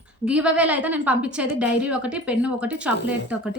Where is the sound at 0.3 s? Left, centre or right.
Centre.